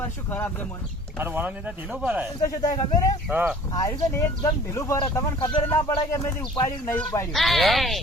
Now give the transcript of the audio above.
શું ખરાબ છે મને? અરે વાળા તો ઢીલો ભરાય. તો શું થાય ખબર હે? હા. આર્યું છે ને એકદમ ઢીલું ફરે, તમને ખબર ના પડે કે મેં તે ઉપાડ્યું કે નહીં ઉપાડ્યું. એમ?